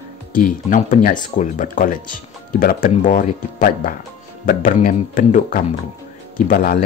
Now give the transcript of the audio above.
Ki nong penyai school bat college ki bala penbor ya ki pai ba bat berngem penduk kamru ki bala.